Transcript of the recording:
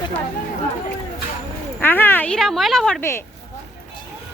হ্যাঁ, এরা ময়লা ভরবে।